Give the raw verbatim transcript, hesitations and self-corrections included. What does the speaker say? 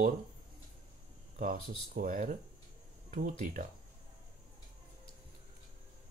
Cos square two theta.